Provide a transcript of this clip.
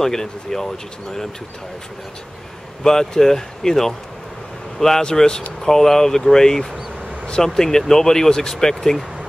Not get into theology tonight. I'm too tired for that. But, you know, Lazarus called out of the grave, something that nobody was expecting.